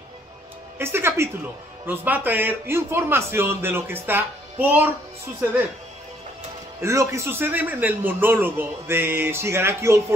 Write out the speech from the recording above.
Este capítulo nos va a traer información de lo que está por suceder. Lo que sucede en el monólogo de Shigaraki All for